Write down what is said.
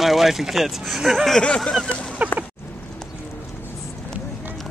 My wife and kids.